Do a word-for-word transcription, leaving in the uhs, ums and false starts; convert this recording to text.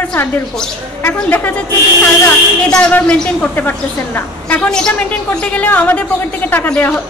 স্যারদের উপর। এখন দেখা যাচ্ছে যে স্যাররা এই দায়ভার মেনটেন করতে পারতেছেন না। এখন এটা মেনটেন করতে গেলেও আমাদের পকেট থেকে টাকা দেওয়া।